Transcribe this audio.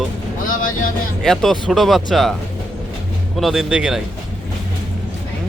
এত ছোট বাচ্চা কোনোদিন দেখি নাই।